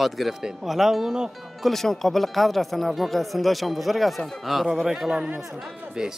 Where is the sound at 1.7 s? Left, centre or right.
Centre.